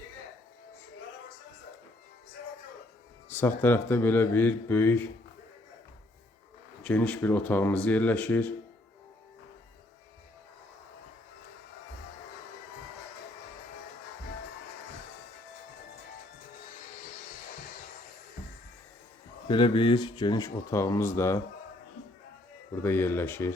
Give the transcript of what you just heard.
Sağ tərəfdə belə bir böyük, geniş bir otağımız yerləşir. Belə bir geniş otağımız da burada yerləşir.